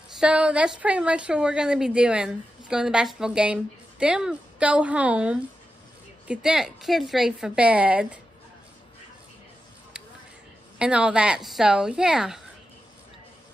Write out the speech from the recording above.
So that's pretty much what we're going to be doing. Going to the basketball game. Then go home, get the kids ready for bed, and all that. So, yeah.